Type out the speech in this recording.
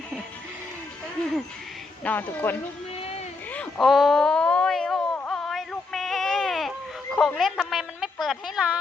เนาะทุกคน โอ้ยโอ้ยลูกแม่ ของเล่นทำไมมันไม่เปิดให้เรา